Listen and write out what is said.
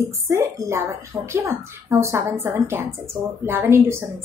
6 11. ஓகேவா? Now 7 7 cancel. So 11 into 7.